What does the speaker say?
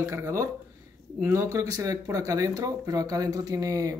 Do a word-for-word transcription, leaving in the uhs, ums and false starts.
El cargador. No creo que se vea por acá adentro, pero acá adentro tiene.